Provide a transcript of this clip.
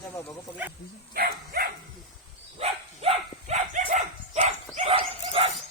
Bago pag.